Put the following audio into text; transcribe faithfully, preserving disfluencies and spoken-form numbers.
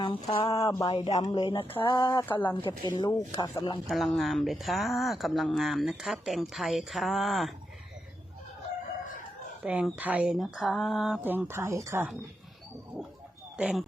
ามค่ะใบดำเลยนะคะกำลังจะเป็นลูกค่ะกำลังกำลังงามเลยค่ะกำลังงามนะคะ แตงไทยค่ะ แตงไทยนะคะ แตงไทยค่ะ แตง